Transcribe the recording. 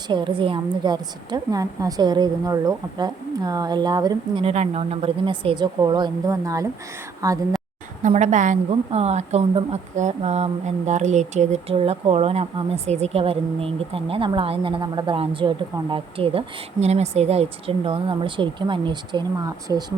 Share ചെയ്യാമെന്ന് വിചാരിച്ചിട്ട് ഞാൻ ഷെയർ ചെയ്തെന്നുള്ളൂ. അപ്പോൾ എല്ലാവരും ഇങ്ങനെ ഒരു അൺനോൺ നമ്പറിൽ നിന്ന് മെസ്സേജോ കോളോ എന്ത് വന്നാലും ആദ്യം നമ്മുടെ ബാങ്കും അക്കൗണ്ടും ഒക്കെ എന്താ റിലേറ്റ് ചെയ്തിട്ടുള്ള കോളോ മെസ്സേജൊക്കെ വരുന്നതെങ്കിൽ തന്നെ നമ്മൾ ആദ്യം തന്നെ നമ്മുടെ ബ്രാഞ്ചുമായിട്ട് കോൺടാക്ട് ചെയ്ത് ഇങ്ങനെ മെസ്സേജ് അയച്ചിട്ടുണ്ടോ എന്ന് നമ്മൾ ശരിക്കും അന്വേഷിച്ചതിന് ശേഷം.